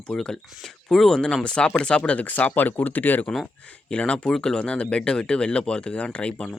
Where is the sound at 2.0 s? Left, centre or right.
Left.